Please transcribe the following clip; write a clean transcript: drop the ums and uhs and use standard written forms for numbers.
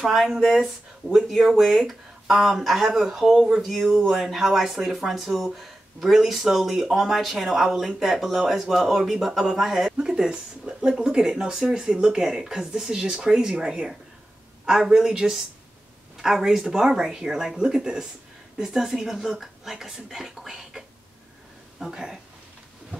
Trying this with your wig. I have a whole review on how I slay the frontal really slowly on my channel. I will link that below as well, or be above my head. Look at this. Like, look at it. No, seriously, look at it, because this is just crazy right here. I raised the bar right here. Like, look at this. This doesn't even look like a synthetic wig. Okay.